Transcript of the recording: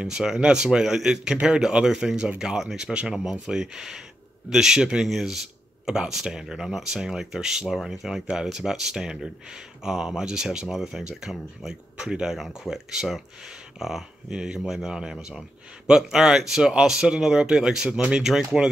So, and that's the way it compared to other things I've gotten, especially on a monthly, the shipping is about standard. I'm not saying like they're slow or anything like that. It's about standard. I just have some other things that come like pretty daggone quick. So, you know, you can blame that on Amazon. But all right, so I'll set another update. Like I said, let me drink one of